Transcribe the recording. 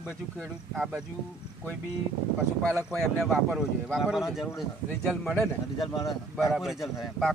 બાજુ ખેડૂત, આ બાજુ કોઈ બી પશુપાલક હોય એમને વાપરવું જોઈએ, વાપરવું જોઈએ. જરૂરી છે. રિઝલ્ટ મળે ને? રિઝલ્ટ મળે. બરાબર. રિઝલ્ટ થાય એમ.